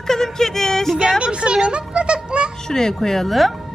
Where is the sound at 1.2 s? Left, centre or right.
Right.